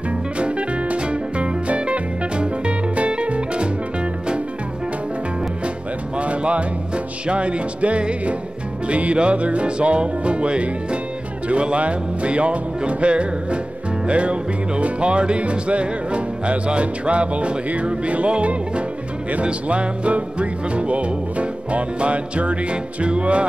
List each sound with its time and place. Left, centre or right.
0.4 s music: right
6.1 s music: right